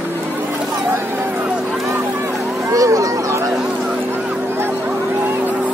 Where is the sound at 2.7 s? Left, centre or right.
Right.